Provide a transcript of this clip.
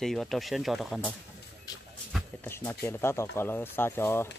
Ces yuav rau siab ntso rau qhov ntawd. Ces tam sim no ces lawv tab tom kom lawv xa cov.